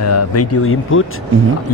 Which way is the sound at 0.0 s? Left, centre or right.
Left.